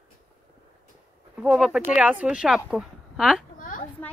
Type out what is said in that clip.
Вова потерял свою шапку. А?